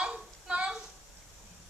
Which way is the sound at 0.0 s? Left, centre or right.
Centre.